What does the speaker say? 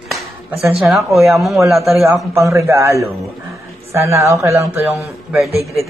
Pasensya na, Kuya Mong, wala talaga akong pangregalo. Sana okay lang to yung birthday greeting.